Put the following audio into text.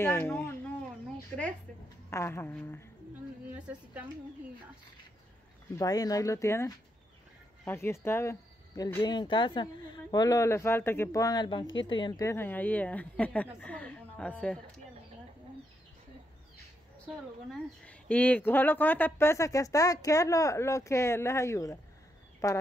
No crece. Ajá. Necesitamos un gimnasio. Vaya, no, ahí lo tienen. Aquí está, ve, el gym en casa. Solo le falta que pongan el banquito y empiecen ahí a hacer. Solo con eso. Y solo con estas pesas que está, ¿qué es lo que les ayuda? Para